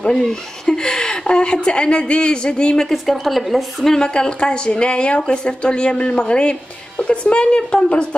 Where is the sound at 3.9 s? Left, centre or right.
Centre.